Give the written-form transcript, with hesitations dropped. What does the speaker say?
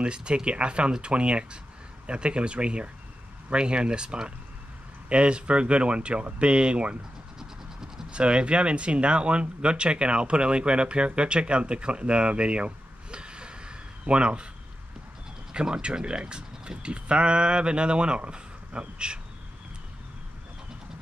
This ticket, I found the 20x. I think it was right here. Right here in this spot. It is for a good one too, a big one. So if you haven't seen that one, go check it out. I'll put a link right up here. Go check out the video. One off. Come on, 200x. 55, another one off. Ouch.